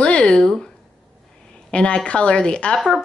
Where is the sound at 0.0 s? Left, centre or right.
Left.